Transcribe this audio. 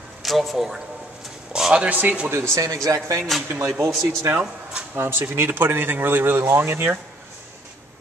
Throw it forward. Wow. Other seat will do the same exact thing. You can lay both seats down. So if you need to put anything really, really long in here.